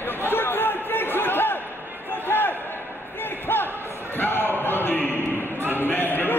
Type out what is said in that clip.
Kyle Bundy to mat number